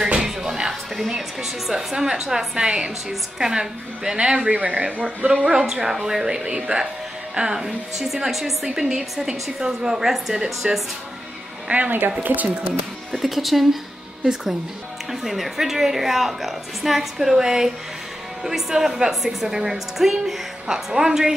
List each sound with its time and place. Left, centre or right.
0.1 s music: centre
0.9 s a woman's voice: centre
4.4 s speech: right
5.7 s a woman's voice: centre
11.7 s speech: right
13.1 s a woman's voice: centre
15.0 s a woman's voice: centre